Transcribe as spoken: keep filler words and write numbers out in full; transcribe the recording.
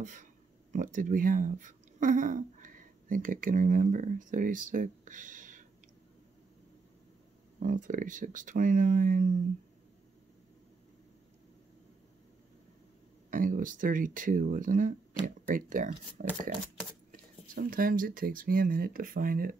What did we have? I think I can remember. thirty-six, oh, thirty-six, twenty-nine. I think it was thirty-two, wasn't it? Yeah, right there. Okay. Sometimes it takes me a minute to find it.